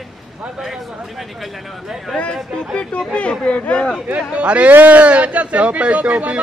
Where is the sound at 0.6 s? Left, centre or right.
Centre.